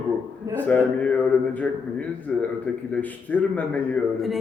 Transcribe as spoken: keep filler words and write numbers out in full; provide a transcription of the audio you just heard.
Bu. Sevmeyi öğrenecek miyiz? Ötekileştirmemeyi öğrenecek.